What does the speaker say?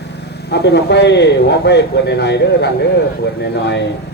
เอาเป็นไฟหัวไฟเปิดหน่อยๆเด้อท่านเด้อเปิดหน่อยๆ